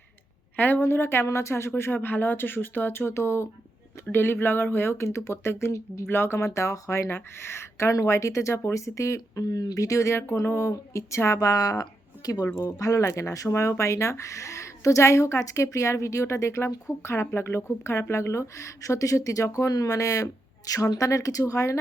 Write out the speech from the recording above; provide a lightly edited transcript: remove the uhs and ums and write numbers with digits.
Hello বন্ধুরা, কেমন আছো? আশা করি সবাই ভালো আছো, সুস্থ আছো। তো ডেলি ব্লগার হয়েও কিন্তু প্রত্যেকদিন ব্লগ আমার দেওয়া হয় না, কারণ ওয়াইটিতে যা পরিস্থিতি, ভিডিও দেওয়ার কোনো ইচ্ছা বা কি বলবো ভালো লাগে না, সময়ও পাই না। তো যাই হোক, আজকে প্রিয়ার ভিডিওটা দেখলাম, খুব খারাপ লাগলো, খুব খারাপ লাগলো সত্যি সত্যি। যখন মানে সন্তানের কিছু হয় না।